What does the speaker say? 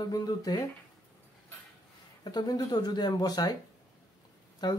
বিন্দুতেও যদি আমি বসাই তাহলে।